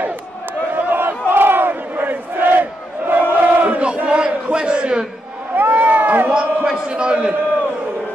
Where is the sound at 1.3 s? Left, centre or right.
Right.